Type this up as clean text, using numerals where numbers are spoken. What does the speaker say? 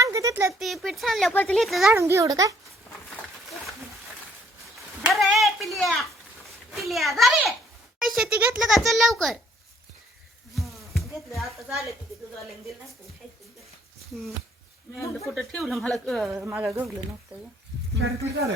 अंक तिथलं ते पीठ सांडल्या परत इथलं झाडून घे एवढं काय. धर रे पिलिया, पिलिया धर रे. पैसे ते घेतलं का? चल लवकर. घेतलं आता, झालं तिथे दूधवाल्याने दिलं नाही खायचं. मी म्हणलं कुठं ठेवलं, मला मागा गवलं नव्हतं.